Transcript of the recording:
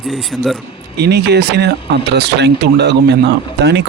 ജയശങ്കർ. ഇനി കേസിന് അത്ര സ്ട്രെങ്ത് ഉണ്ടാകുമെന്ന് തനിക്ക്.